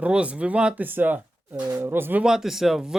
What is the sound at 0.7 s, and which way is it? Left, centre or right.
Speech, right.